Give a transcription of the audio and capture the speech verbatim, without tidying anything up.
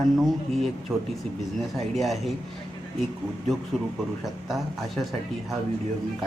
मित्रांनो, ही एक छोटीशी बिझनेस आयडिया आहे. एक उद्योग सुरू करू शकता, अशासाठी हा व्हिडिओ मी.